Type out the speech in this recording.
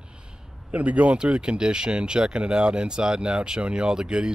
Going to be going through the condition, checking it out inside and out, showing you all the goodies.